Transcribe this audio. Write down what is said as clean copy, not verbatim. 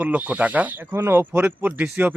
লক্ষ টাকা। এখনো ফরিদপুর ডিসি।